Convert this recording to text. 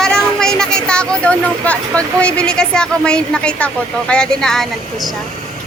Parang may nakita ko doon nung pag bumibili kasi ako, may nakita ko to. Kaya dinaanan ko siya.